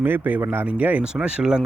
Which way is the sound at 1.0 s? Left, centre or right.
Right.